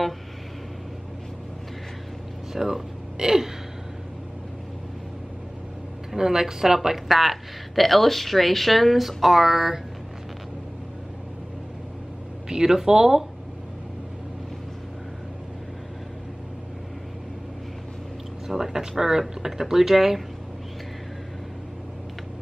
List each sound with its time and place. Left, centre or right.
2.5 s speech: centre
6.1 s speech: centre
7.1 s speech: centre
12.4 s a man's voice: right
18.5 s speech: centre